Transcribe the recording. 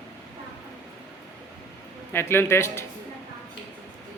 ఎట్లుంది టేస్ట్?